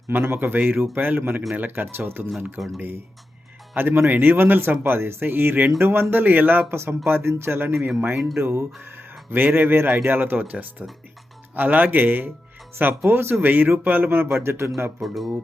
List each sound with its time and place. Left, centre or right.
0.1 s speech: right
2.6 s speech: centre
3.8 s speech: right
12.9 s a man's voice: right
15.0 s speech: centre